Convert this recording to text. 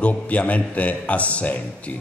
Doppiamente assenti.